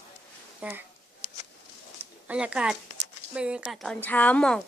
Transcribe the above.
นะ บรรยากาศตอนเช้าหมอก